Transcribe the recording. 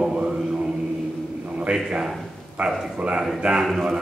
Non reca particolare danno alla